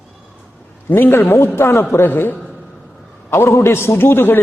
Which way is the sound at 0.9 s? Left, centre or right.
Left.